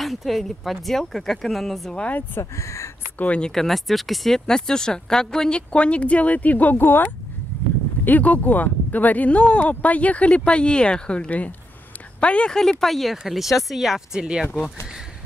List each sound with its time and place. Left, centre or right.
0.0 s speech: centre
2.0 s speech: left
2.5 s speech: left
3.2 s speech: left
3.4 s speech: centre
4.5 s speech: centre
5.7 s speech: left
6.8 s speech: left
12.5 s speech: centre